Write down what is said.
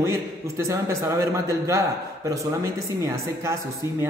Usted se va a empezar a ver más delgada, pero solamente si me hace caso, si me